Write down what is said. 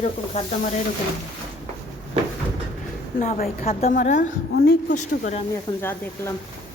এরকম খাদ্দামারা এরকম না ভাই, খাদ্দামারা অনেক কষ্ট করে। আমি এখন যা দেখলাম।